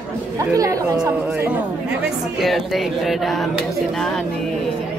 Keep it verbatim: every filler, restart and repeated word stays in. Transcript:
Julie Oy. Caretaker namin si Nani.